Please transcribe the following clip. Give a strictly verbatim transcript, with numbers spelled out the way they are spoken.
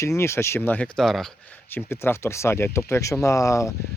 Щільніша, ніж на гектарах, чим під трактор садять. Тобто, якщо на